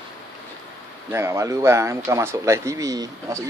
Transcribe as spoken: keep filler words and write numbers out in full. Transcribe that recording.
Jangan malu bang, bukan masuk live T V, masuk.